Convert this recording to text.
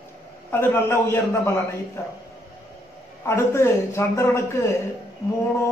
அது நல்ல உயர்ந்த பலனை தரும். அடுத்து சந்திரனுக்கு 3,